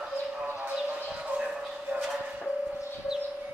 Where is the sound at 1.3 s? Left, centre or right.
Right.